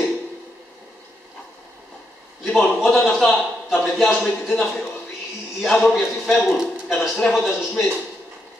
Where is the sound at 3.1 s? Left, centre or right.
Centre.